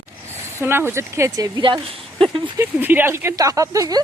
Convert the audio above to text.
সোনা হোঁচট খেয়েছে, বিড়ালকে তাড়াতে গিয়ে।